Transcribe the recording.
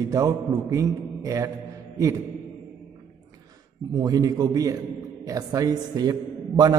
Without looking at it. Mohini को भी ऐसा ही शेप बना।